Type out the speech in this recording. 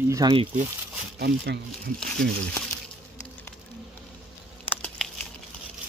이상이 있고요. 땀장 한번 확인해 보겠습니다.